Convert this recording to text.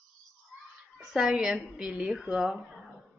三元比例和。